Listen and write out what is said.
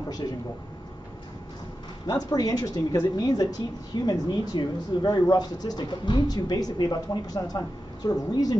Precision goal. And that's pretty interesting because it means that humans need to, and this is a very rough statistic, but need to basically about 20% of the time sort of reason.